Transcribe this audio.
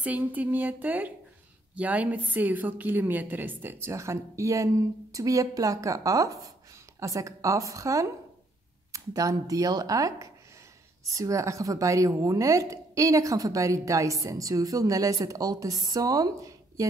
Centimeter. Jy moet sê hoeveel kilometer is dit. So ek gaan 1, 2 plekke af. As ek afgaan, dan deel ek. So ek gaan verby die 100 en ek gaan verby die 1000. So hoeveel nulle is dit altesaam? 1,